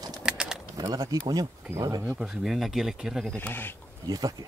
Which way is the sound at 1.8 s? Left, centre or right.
Right.